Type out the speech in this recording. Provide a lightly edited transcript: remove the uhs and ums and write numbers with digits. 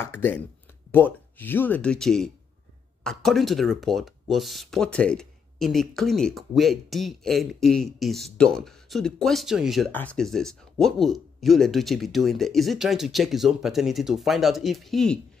Back then. But Yul Edochie, according to the report, was spotted in a clinic where DNA is done. So the question you should ask is this: what will Yul Edochie be doing there? Is he trying to check his own paternity to find out if he